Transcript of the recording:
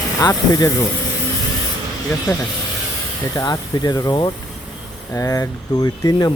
8 ফিটের রোড, ঠিক আছে? এটা 8 ফিটের রোড, 1 2 3 নম্বর।